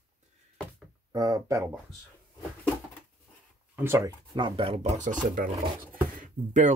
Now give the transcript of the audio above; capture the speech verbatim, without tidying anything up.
Uh, Battle Box. I'm sorry, not Battle Box. I said Battle Box. Barrel.